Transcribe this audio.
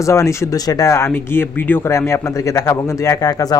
যাওয়া নিষিদ্ধ সেটা আমি গিয়ে ভিডিও করে আমি আপনাদেরকে দেখাবো, কিন্তু একা একা যাওয়া।